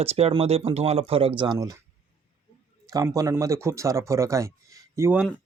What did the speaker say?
टचपॅडमध्ये पण तुम्हाला फरक जाणवल. कॉम्पोनंटमध्ये खूप सारा फरक आहे. इवन.